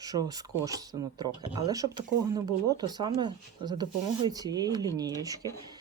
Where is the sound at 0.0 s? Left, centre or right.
Centre.